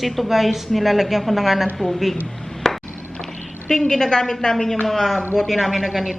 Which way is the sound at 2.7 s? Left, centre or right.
Centre.